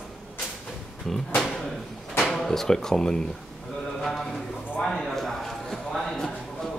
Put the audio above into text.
That's quite common.